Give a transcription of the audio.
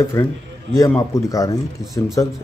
Friend, ये हम आपको दिखा रहे हैं कि सिम्सन्स।